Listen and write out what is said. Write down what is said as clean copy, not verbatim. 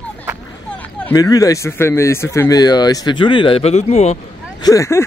Mais lui là, il se fait violer là, y a pas d'autre mot hein.